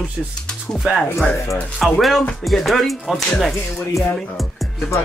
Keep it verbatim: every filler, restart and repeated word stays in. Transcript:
Shit's too fast. Like, I wear them, they get dirty, on to the next. You feel me? Oh, okay.